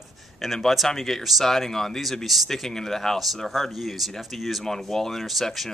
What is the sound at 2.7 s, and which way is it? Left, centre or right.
Speech, centre.